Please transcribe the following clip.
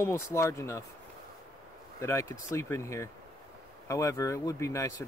Almost large enough that I could sleep in here. However, it would be nicer.